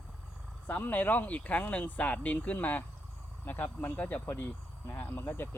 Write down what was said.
ซ้ำในร่องอีกครั้งหนึ่งสาดดินขึ้นมานะครับ มันก็จะพอดีนะฮะมันก็จะเกิด